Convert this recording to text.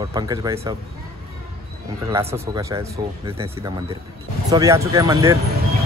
और पंकज भाई सब उनका क्लासेस होगा शायद। सो मिलते हैं सीधा मंदिर पे। सो अभी आ चुके हैं मंदिर।